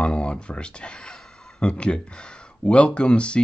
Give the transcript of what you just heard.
Monologue first. Okay. Welcome,